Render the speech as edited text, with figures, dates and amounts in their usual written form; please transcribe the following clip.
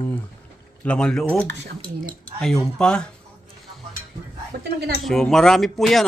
Laman loob. Ang init. Ayun pa. Ba't anong ginagawa? So marami po yan.